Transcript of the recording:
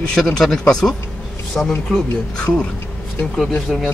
7 czarnych pasów? W samym klubie. Kurde. W tym klubie, w którym ja